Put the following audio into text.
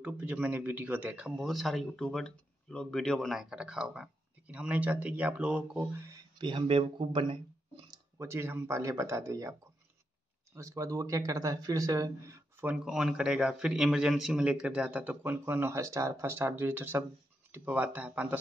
YouTube पे जब मैंने वीडियो देखा, बहुत सारे यूट्यूबर लोग वीडियो बना कर रखा होगा, लेकिन हम नहीं चाहते कि आप लोगों को भी हम बेवकूफ़ बने, वो चीज़ हम पहले बता दिए आपको। उसके बाद वो क्या करता है, फिर से फ़ोन को ऑन करेगा, फिर इमरजेंसी में लेकर जाता है, तो कौन कौन star first star digital सब टिपवाता है, 5-10।